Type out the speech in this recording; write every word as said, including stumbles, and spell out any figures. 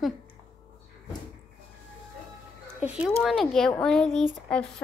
If you want to get one of these, I